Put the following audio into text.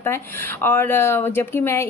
है। और जबकि मैं